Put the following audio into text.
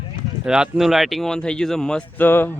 રાતનું lighting on થઈ ગયું છે મસ્ત.